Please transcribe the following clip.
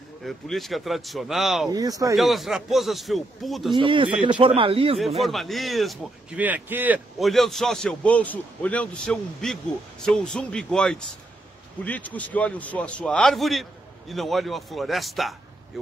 Política tradicional, isso aí. Aquelas raposas felpudas da política. Aquele formalismo, né? Formalismo, que vem aqui olhando só seu bolso, olhando seu umbigo, são os umbigoides. Políticos que olham só a sua árvore e não olham a floresta.